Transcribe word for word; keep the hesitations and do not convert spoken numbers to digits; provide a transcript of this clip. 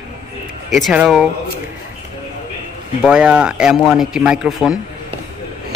এছাড়াও বয়া M one একটি মাইক্রোফোন।